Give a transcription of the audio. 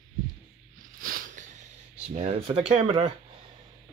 Smile for the camera.